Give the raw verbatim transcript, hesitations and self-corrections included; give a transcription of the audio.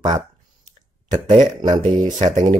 empat detik. Nanti setting ini.